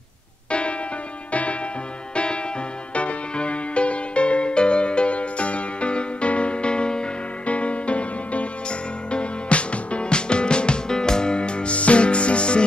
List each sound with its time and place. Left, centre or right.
0.5 s music: left
1.3 s music: left
2.1 s music: left
7.4 s music: left